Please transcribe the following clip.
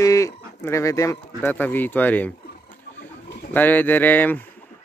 Ne revedem data viitoare. La revedere!